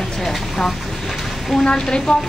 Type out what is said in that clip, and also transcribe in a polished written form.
Certa. Un'altra ipotesi.